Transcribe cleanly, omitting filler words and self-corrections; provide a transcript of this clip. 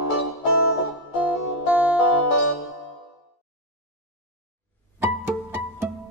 (no speech)